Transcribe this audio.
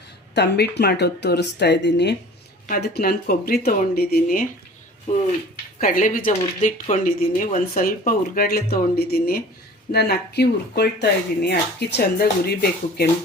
ತಂಬಿಟ್ಟು ಮಾಡೋದು ತೋರಿಸ್ತಾ ಇದ್ದೀನಿ. ಅದಕ್ಕೆ ನಾನು ಕೊಬ್ಬರಿ ತೊಗೊಂಡಿದ್ದೀನಿ, ಕಡಲೆ ಬೀಜ ಹುರಿದಿಟ್ಕೊಂಡಿದ್ದೀನಿ, ಒಂದು ಸ್ವಲ್ಪ ಹುರ್ಗಡ್ಲೆ ತೊಗೊಂಡಿದ್ದೀನಿ. ನಾನು ಅಕ್ಕಿ ಹುರ್ಕೊಳ್ತಾ ಇದ್ದೀನಿ. ಅಕ್ಕಿ ಚೆಂದಾಗಿ ಹುರಿಬೇಕು, ಕೆಂಪು.